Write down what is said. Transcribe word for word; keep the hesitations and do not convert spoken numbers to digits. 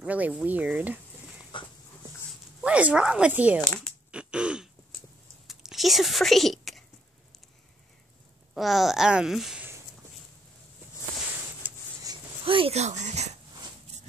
Really weird. What is wrong with you? He's a freak. Well, um, where are you going?